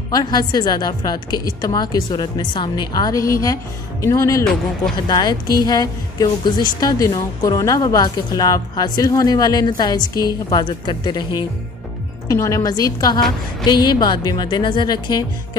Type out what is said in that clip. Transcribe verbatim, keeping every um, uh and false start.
और हद से ज़्यादा अफराद के इज्तिमा की सूरत में सामने आ रही है। इन्होंने लोगों को हदायत की है कि वो गुज़िश्ता दिनों कोरोना वबा के ख़िलाफ़ हासिल होने वाले नताइज की हिफाजत करते रहें। इन्होंने मज़ीद कहा कि ये बात भी मद्देनज़र रखें कि।